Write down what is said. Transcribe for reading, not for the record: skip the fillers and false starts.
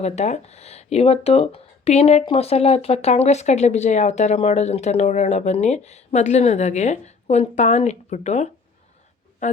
ಸ್ವಾಗತ. ಇವತ್ತು ಪೀನಟ್ ಮಸಾಲ ಅಥವಾ ಕಾಂಗ್ರೆಸ್ ಕಡಲೆ ಬೀಜ ಯಾವ ಥರ ಮಾಡೋದಂತ ನೋಡೋಣ ಬನ್ನಿ. ಮೊದಲನೇದಾಗಿ ಒಂದು ಪಾನ್ ಇಟ್ಬಿಟ್ಟು.